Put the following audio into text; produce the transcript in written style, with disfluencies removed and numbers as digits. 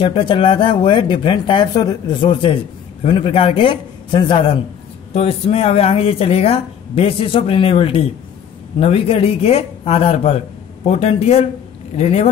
Chapter चल रहा था वो है different types of resources, विभिन्न प्रकार के संसाधन। तो इसमें अब आगे ये चलेगा basis of renewability, नवीकरणीय के आधार पर, पोटेंशियल रिन्यूएबल।